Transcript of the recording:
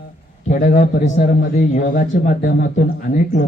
खेडेगाव परिसरामध्ये योगाच्या माध्यमातून अनेक लोक.